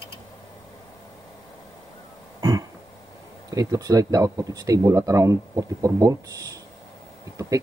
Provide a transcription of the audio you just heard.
It looks like the output is stable at around 44 volts peak to peak.